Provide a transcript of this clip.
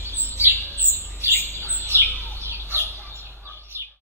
(no speech)